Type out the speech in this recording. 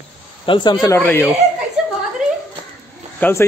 कल से हमसे लड़ रही है वो, कैसे भाग रही है? कल से।